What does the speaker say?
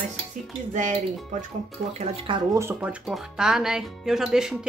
Mas se quiserem, pode pôr aquela de caroço, pode cortar, né? Eu já deixo.